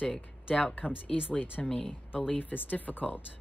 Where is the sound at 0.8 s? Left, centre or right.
Left.